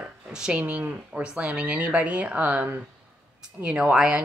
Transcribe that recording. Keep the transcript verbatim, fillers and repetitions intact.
shaming or slamming anybody. Um, you know, I